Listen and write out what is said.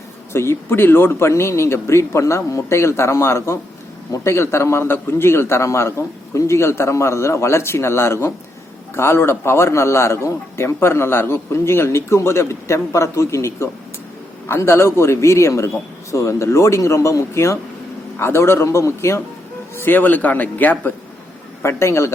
So இப்படி load பண்ணி நீங்கள் ப்ரீட் பண்ணால் முட்டைகள் தரமாக இருக்கும். முட்டைகள் தரமாக இருந்தால் குஞ்சுகள் தரமாக இருக்கும். குஞ்சுகள் தரமாக இருந்ததுன்னா வளர்ச்சி நல்லா இருக்கும், காலோட பவர் நல்லா இருக்கும், டெம்பர் நல்லா இருக்கும். குஞ்சுகள் நிற்கும் போதே அப்படி டெம்பராக தூக்கி நிற்கும். அந்த அளவுக்கு ஒரு வீரியம் இருக்கும். ஸோ அந்த லோடிங் ரொம்ப முக்கியம். அதோட ரொம்ப முக்கியம் சேவலுக்கான கேப்பு, பெட்டைங்களுக்கு.